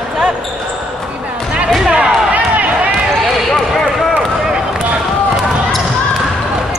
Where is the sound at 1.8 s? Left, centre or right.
Centre.